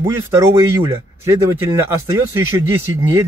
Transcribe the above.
Будет 2 июля. Следовательно, остается еще 10 дней.